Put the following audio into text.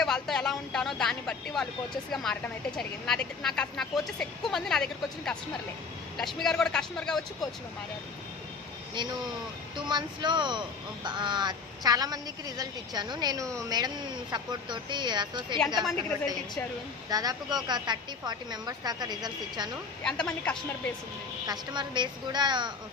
వాళ్ళతో ఎలా ఉంటానో దాన్ని బట్టి వాళ్ళు కోచెస్గా మారడం అయితే జరిగింది. నా దగ్గర నా కోచెస్ ఎక్కువ మంది నా దగ్గరకు వచ్చిన కస్టమర్లే. లక్ష్మి గారు కూడా కస్టమర్గా వచ్చి కోచ్గా మారారు. నేను 2 మంత్స్లో చాలా మందికి రిజల్ట్ ఇచ్చాను. నేను మేడం సపోర్ట్ తోటి అసోసియేట్. ఎంతమందికి రిజల్ట్ ఇచ్చారు? దాదాపుగా ఒక 30-40 మెంబర్స్ దాకా రిజల్ట్స్ ఇచ్చాను. ఎంతమంది కస్టమర్ బేస్ ఉంది? కస్టమర్ బేస్ కూడా.